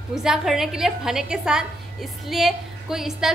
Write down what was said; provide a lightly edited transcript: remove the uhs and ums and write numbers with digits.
पूजा करने के लिए खाने के साथ, इसलिए कोई स्टाइल।